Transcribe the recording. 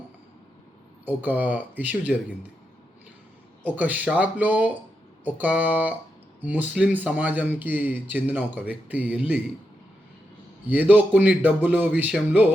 ఒక ఇష్యూ జరిగింది. ఒక షాప్లో ఒక ముస్లిం సమాజంకి చెందిన ఒక వ్యక్తి వెళ్ళి ఏదో కొన్ని డబ్బుల విషయంలో.